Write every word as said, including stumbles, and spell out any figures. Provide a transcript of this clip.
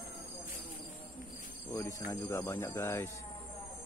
Oh, di sana juga banyak guys.